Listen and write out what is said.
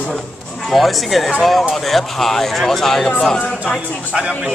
海鮮嘅地方，我哋一排坐晒咁多人。